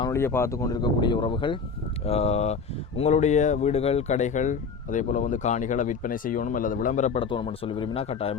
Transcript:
காணொலியை பார்த்து கொண்டிருக்கக்கூடிய உறவுகள், உங்களுடைய வீடுகள், கடைகள், அதே போல் வந்து காணிகளை விற்பனை செய்யணும் அல்லது விளம்பரப்படுத்தணும்னு சொல்லி விரும்பினா கட்டாயம்.